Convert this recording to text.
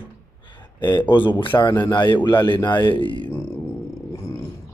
Ozobuhlangana naye, ulale naye.